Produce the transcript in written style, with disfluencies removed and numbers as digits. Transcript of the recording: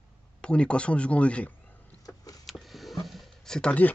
Pour une équation du second degré. C'est-à-dire